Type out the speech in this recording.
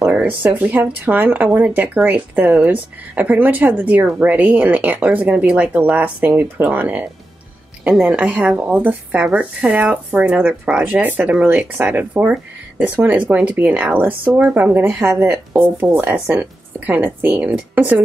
So if we have time, I want to decorate those. I pretty much have the deer ready, and the antlers are going to be like the last thing we put on it. And then I have all the fabric cut out for another project that I'm really excited for. This one is going to be an Allosaur, but I'm going to have it opalescent kind of themed. And so